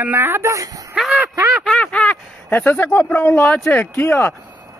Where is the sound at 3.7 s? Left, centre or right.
Left.